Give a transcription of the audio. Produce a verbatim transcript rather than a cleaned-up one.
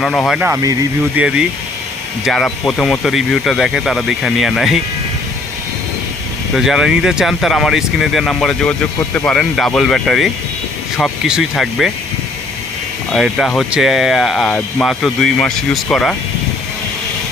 বানানো হয় না, আমি রিভিউ দিয়ে দিই। যারা প্রথমত রিভিউটা দেখে তারা দেখে নিয়ে নেয়। তো যারা নিতে চান তারা আমার স্ক্রিনে দেওয়া নাম্বারে যোগাযোগ করতে পারেন। ডাবল ব্যাটারি, সব কিছুই থাকবে। এটা হচ্ছে মাত্র দুই মাস ইউজ করা।